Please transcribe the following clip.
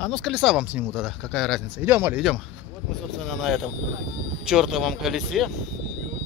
А ну с колеса вам сниму тогда, какая разница. Идем, Оля, идем. Вот мы, собственно, на этом чертовом колесе.